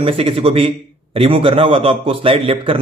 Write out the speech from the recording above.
में से किसी को भी रिमूव करना हुआ तो आपको स्लाइड लेफ्ट करना।